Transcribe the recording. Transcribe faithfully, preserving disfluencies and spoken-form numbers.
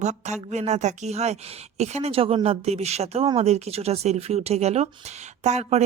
প্রভাব থাকবে না তা কি হয়? এখানে জগন্নাথ দেবের সাথেও আমাদের কিছুটা সেলফি উঠে গেল। তারপরে।